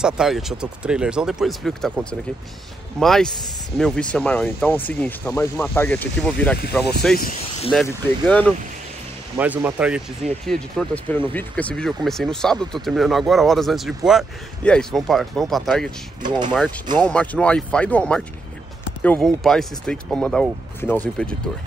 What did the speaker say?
Essa Target, eu tô com o trailerzão, depois eu explico o que tá acontecendo aqui. Mas meu vício é maior, então é o seguinte, tá mais uma Target aqui, vou virar aqui pra vocês. Neve pegando. Mais uma Targetzinha aqui, editor tá esperando o vídeo, porque esse vídeo eu comecei no sábado, tô terminando agora, horas antes de ir pro ar. E é isso, vamos pra Target e Walmart, no Walmart, no Wi-Fi do Walmart. Eu vou upar esses takes pra mandar o finalzinho pro editor.